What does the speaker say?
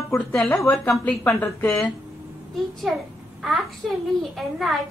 கொடுத்தேன்ல work complete பண்றதுக்கு. Teacher, actually என்ன.